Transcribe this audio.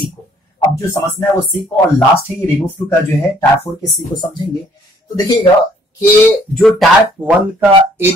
को। अब जो समझना है वो सी को, और लास्ट है ये रिमूव टू का जो है टाइप 4 के सी को समझेंगे। तो देखिएगा कि जो टाइप 1 का ए।